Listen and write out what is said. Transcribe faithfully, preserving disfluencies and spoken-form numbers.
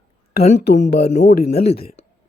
ಕಣ್ತುಂಬ ನೋಡಿ ನಲಿದೆ.